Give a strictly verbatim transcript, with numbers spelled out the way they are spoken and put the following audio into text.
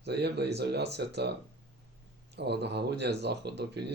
Взаємна ізоляція та анагонія Заходу.